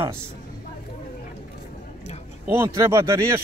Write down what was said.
Nas. On treba da riješi.